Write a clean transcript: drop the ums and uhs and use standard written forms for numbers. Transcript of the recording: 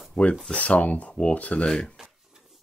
With the song Waterloo.